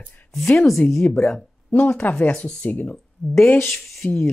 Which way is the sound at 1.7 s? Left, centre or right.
Left.